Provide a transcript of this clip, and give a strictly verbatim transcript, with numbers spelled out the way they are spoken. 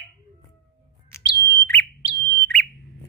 (no speech)